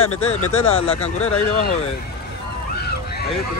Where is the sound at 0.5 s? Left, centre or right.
Centre.